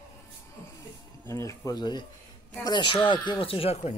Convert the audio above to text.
A minha esposa aí. O brechó aqui você já conhece.